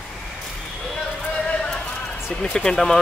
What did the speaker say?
Significant amount.